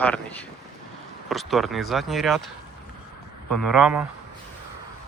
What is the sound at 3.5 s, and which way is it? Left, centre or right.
Speech, centre.